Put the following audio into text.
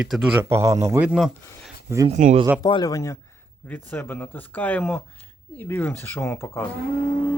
Дуже погано видно. Вімкнули запалювання, від себе натискаємо і дивимося, що воно показує.